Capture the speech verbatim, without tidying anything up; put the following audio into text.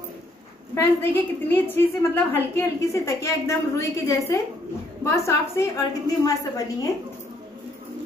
Friends देखिए कितनी अच्छी सी, मतलब हल्की हल्की सी तकिया एकदम रुई के जैसे, बहुत सॉफ्ट सी और कितनी मस्त बनी है।